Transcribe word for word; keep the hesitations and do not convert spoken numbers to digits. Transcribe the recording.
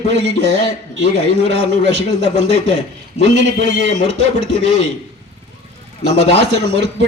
ಪೀಳಿಗೆಗೆ ಈಗ ಐನೂರ ಆರ್ನೂರು ವರ್ಷಗಳಿಂದ ಬಂದೈತೆ, ಮುಂದಿನ ಪೀಳಿಗೆಗೆ ಮರ್ತೋಗ್ಬಿಡ್ತೀವಿ, ನಮ್ಮ ದಾಸರು ಮರ್ತು.